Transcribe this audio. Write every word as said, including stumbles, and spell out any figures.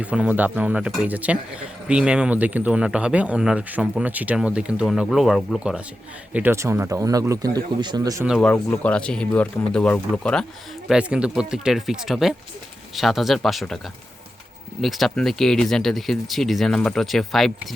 শিফনের মধ্যে আপনার ওনাটা পেয়ে যাচ্ছেন। প্রিমিয়ামের মধ্যে কিন্তু ওনাটা হবে। ওনার সম্পূর্ণ ছিটার মধ্যে কিন্তু ওনাগুলো ওয়ার্কগুলো করা আছে। এটা হচ্ছে ওনাটা। ওনাগুলো কিন্তু খুবই সুন্দর সুন্দর ওয়ার্কগুলো করা আছে, হেভি ওয়ার্কের মধ্যে ওয়ার্কগুলো করা। প্রাইস কিন্তু প্রত্যেকটার ফিক্সড হবে সাত হাজার পাঁচশো টাকা। নেক্সট আপনাদেরকে এই ডিজাইনটা দেখিয়ে দিচ্ছি। ডিজাইন নাম্বারটা হচ্ছে ফাইভ থ্রি।